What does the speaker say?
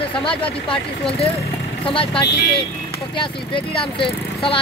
Samajwadi party Suheldev समाज party के प्रत्याशी बेदीराम से सवाल।